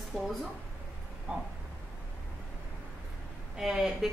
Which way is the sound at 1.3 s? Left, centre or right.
Right.